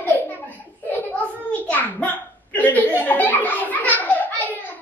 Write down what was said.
Over Mikan.